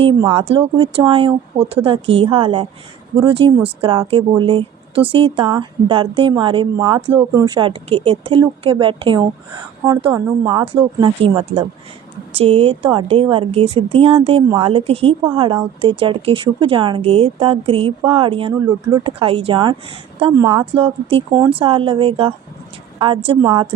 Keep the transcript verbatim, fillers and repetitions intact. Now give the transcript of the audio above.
ਮਾਤ ਲੋਕ ਵਿੱਚੋਂ ਆਏ ਹੋ? ਉੱਥੋਂ ਦਾ ਕੀ ਹਾਲ ਹੈ?" ਗੁਰੂ ਜੀ ਮੁਸਕਰਾ ਕੇ ਬੋਲੇ, "ਤੁਸੀਂ ਤਾਂ ਡਰਦੇ ਮਾਰੇ ਮਾਤ ਲੋਕ ਨੂੰ ਛੱਡ ਕੇ ਇੱਥੇ ਲੁਕ ਕੇ ਬੈਠੇ ਹੋ, ਹੁਣ ਤੁਹਾਨੂੰ ਮਾਤ ਲੋਕ ਨਾਲ ਕੀ ਮਤਲਬ? ਜੇ ਤੁਹਾਡੇ ਵਰਗੇ ਸਿੱਧੀਆਂ ਦੇ ਮਾਲਕ ਹੀ ਪਹਾੜਾਂ ਉੱਤੇ ਚੜ੍ਹ ਕੇ ਛੁਪ ਜਾਣਗੇ ਤਾਂ ਗਰੀਬ ਪਹਾੜੀਆਂ ਨੂੰ ਲੁੱਟ-ਲੁੱਟ ਖਾਈ ਜਾਣ ਤਾਂ ਮਾਤ ਲੋਕ ਦੀ ਕੌਣ ਸਾਰ ਲਵੇਗਾ? ਅੱਜ ਮਾਤ।